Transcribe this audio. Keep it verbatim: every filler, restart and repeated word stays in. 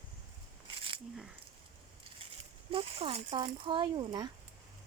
นี่ค่ะ เมื่อก่อนตอนพ่ออยู่นะ